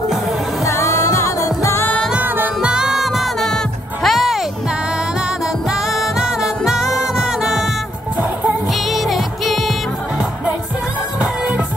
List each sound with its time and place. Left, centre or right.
0.7 s music: left
2.2 s music: right
2.6 s music: centre
3.3 s music: centre
5.7 s music: centre
8.9 s music: centre
11.1 s music: centre